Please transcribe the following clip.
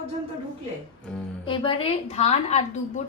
পর্যন্ত ঢুকলে। এবারে ধান আর দুব্বো।